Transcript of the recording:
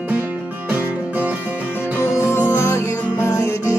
Oh, are you my